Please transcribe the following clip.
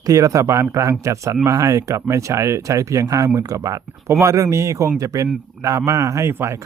ที่รัฐบาลกลางจัดสรรมาให้กลับไม่ใช้ใช้เพียง 50,000 กว่าบาท ผมว่าเรื่องนี้คงจะเป็นดราม่าให้ฝ่าย